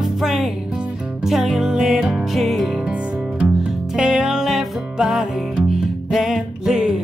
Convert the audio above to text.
Friends, tell your little kids, tell everybody that lives.